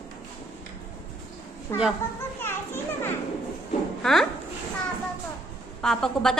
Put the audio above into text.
जाओ। हाँ, पापा को बता।